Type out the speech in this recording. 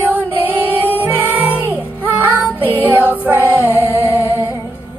You need me, I'll be your friend.